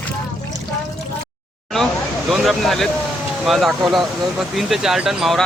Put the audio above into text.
दोन रपणे झालेत. मला दाखवला, जवळपास 3 ते 4 टन मावरा.